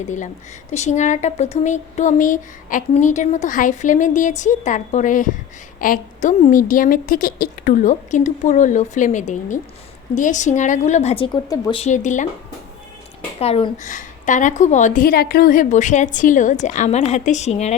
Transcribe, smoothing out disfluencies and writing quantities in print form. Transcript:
দিলাম। তো সিঙ্গারাটা প্রথমে একটু আমি 1 মিনিটের মতো হাই ফ্লেমে দিয়েছি, তারপরে একদম মিডিয়ামের থেকে একটু লো, কিন্তু পুরো লো ফ্লেমে দেইনি। দিয়ে সিঙ্গারাগুলো ভাজি করতে বসিয়ে দিলাম, কারণ তারা খুব অধীর আগ্রহে বসে আছিল যে আমার হাতে সিঙ্গারা।